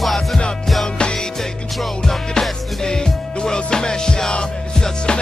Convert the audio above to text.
Wisen up, young G, take control of your destiny. The world's a mess, y'all. It's just a